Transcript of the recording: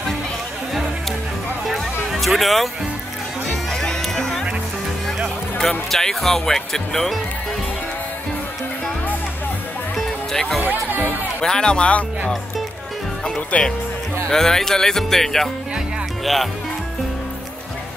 Chuối nướng. Cơm cháy kho quẹt thịt nướng. Cơm cháy kho quẹt thịt nướng. 12 đồng hả? Không đủ tiền. Rồi lấy thêm tiền cho. Yeah.